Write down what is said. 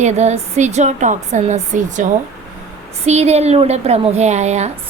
Sijo talks എന്ന സിജോ, സീരിയലിലൂടെ പ്രമുഖയായ.